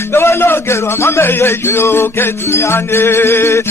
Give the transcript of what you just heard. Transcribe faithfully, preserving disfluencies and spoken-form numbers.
Lologerwa mame yeyo ke duniani.